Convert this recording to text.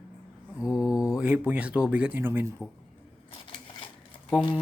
O ihi po niya sa tubig at inumin po. Kung